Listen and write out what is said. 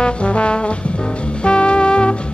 (no speech)